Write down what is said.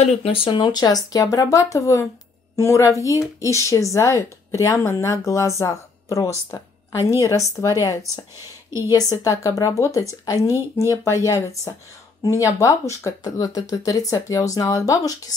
Абсолютно все на участке обрабатываю. Муравьи исчезают прямо на глазах просто. Они растворяются. И если так обработать, они не появятся. У меня бабушка, вот этот рецепт я узнала от бабушки.